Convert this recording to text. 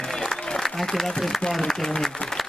Anche le altre squadre chiaramente.